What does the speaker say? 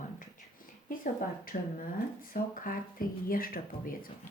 I zobaczymy, co karty jeszcze powiedzą.